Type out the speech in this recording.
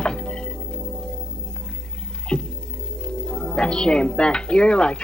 Sashaying back here like